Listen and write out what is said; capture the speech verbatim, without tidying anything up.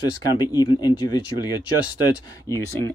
This can be even individually adjusted using